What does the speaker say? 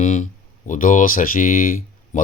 உதோசசி.